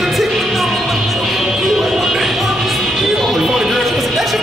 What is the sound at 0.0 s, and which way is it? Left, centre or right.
Music, centre.